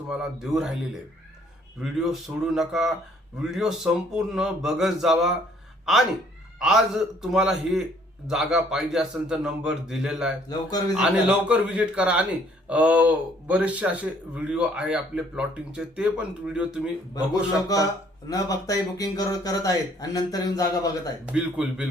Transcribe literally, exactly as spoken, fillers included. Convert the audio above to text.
तुम्हाला देऊ राहिलेले. व्हिडिओ सोडू नका, व्हिडिओ संपूर्ण बघत जावा. आणि आज तुम्हाला ही जागा पाहिजे असेल तर नंबर दिलेला आहे. लवकर visit करा. आणि लवकर विजिट करा. आणि अं, बरेचसे असे व्हिडिओ आहे आपले प्लॉटिंगचे, ते पण व्हिडिओ तुम्ही बघू भरपूर लोक शकता. न बघताही बुकिंग करत आहेत आणि नंतर येऊन जागा बघत आहेत. बिलकुल बिलकुल.